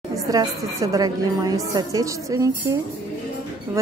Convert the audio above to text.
Здравствуйте, дорогие мои соотечественники!